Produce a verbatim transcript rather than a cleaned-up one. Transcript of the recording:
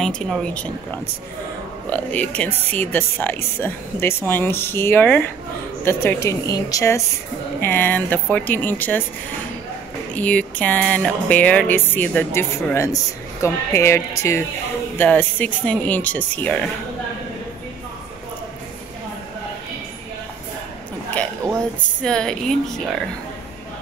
nineteen Norwegian crowns. Well, you can see the size. This one here, the thirteen inches and the fourteen inches, you can barely see the difference compared to the sixteen inches here. Okay, what's uh, in here?